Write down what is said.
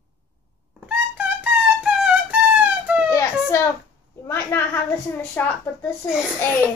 Yeah, so you might not have this in the shop, but this is a